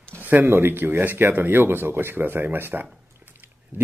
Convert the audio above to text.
千利休屋敷跡にようこそお越しくださいました。